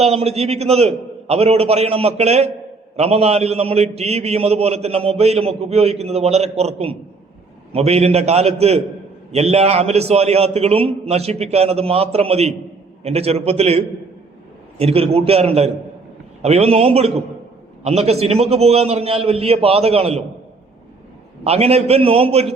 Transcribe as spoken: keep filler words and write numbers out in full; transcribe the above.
നമ്മൾ ജീവിക്കുന്നത്. അവരോട് പറയണം, മക്കളെ, റമദാനിൽ നമ്മൾ ടി വിയും അതുപോലെ തന്നെ മൊബൈലും ഒക്കെ ഉപയോഗിക്കുന്നത് വളരെ കുറക്കും. മൊബൈലിന്റെ കാലത്ത് എല്ലാ അമല് സ്വാലിഹാത്തുകളും നശിപ്പിക്കാൻ അത് മാത്രം മതി. എന്റെ ചെറുപ്പത്തിൽ എനിക്കൊരു കൂട്ടുകാരുണ്ടായിരുന്നു. അപ്പൊ ഇവൻ നോമ്പെടുക്കും. അന്നൊക്കെ സിനിമക്ക് പോകാന്ന് പറഞ്ഞാൽ വലിയ ബാധകമാണല്ലോ. അങ്ങനെ ഇവൻ നോമ്പ്.